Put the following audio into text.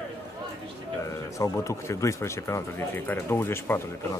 S-au bătut câte 12 penalturi de fiecare, 24 de penalturi.